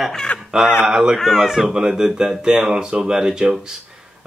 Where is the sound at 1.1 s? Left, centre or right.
Centre.